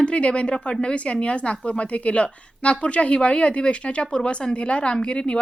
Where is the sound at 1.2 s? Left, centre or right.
Left.